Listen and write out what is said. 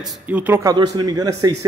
E o trocador, se não me engano, é 600.